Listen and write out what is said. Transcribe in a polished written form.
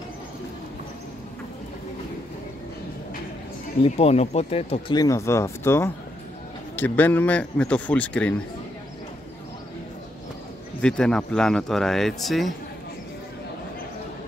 Λοιπόν, οπότε το κλείνω εδώ αυτό και μπαίνουμε με το full screen. Δείτε ένα πλάνο τώρα έτσι.